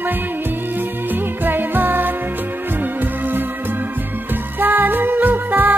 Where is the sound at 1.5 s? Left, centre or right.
Right.